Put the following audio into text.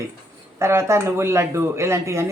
తర్వాత నువ్వుల లడ్డు ఇలాంటివన్నీ.